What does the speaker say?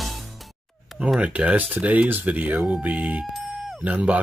Alright guys, today's video will be an unboxing.